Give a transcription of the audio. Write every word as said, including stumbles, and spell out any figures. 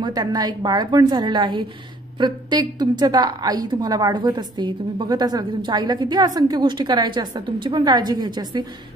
त्यांना एक बाळपण झालेलं आहे. प्रत्येक तुमच्या आता आई तुम्हाला वाढवत असते, तुम्ही बघत असाल की तुमच्या आईला किती असंख्य गोष्टी करायच्या असतात, तुमची पण काळजी घ्यायची असते.